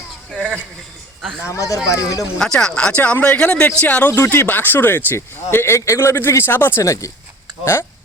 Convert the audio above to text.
না, আমাদের বাড়ি হলো। আচ্ছা আচ্ছা, আমরা এখানে দেখছি আরো দুটি বাক্স রয়েছে। এগুলোর ভিতরে কি সাপ আছে নাকি? হ্যাঁ।